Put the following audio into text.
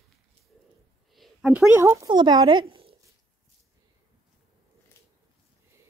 I'm pretty hopeful about it.